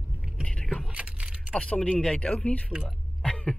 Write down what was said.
Dit ook allemaal. Afstandsbediening deed het ook niet vandaag.